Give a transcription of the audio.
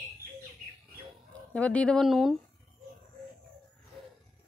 এবার দিয়ে দেবো নুন।